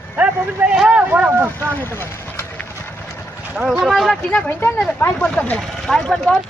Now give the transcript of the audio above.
એ પોપટભાઈ, એ બોલો, બોલો. કામ છે તમારું. તું અમારા ટીના ભાઈ ને બાઈક બંધ કર પેલા. બાઈક બંધ કર.